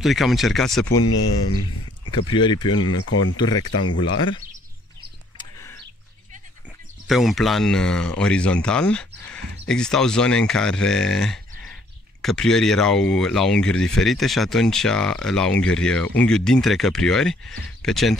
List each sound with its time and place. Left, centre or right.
0.0 s speech: centre
0.9 s speech: left
2.0 s speech: centre
2.7 s speech: left
3.3 s speech: centre
3.8 s speech: left
5.4 s a sound: centre
7.1 s speech: centre